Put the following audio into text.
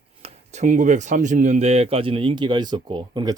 1930년대까지는 인기가 있었고, 그러니까.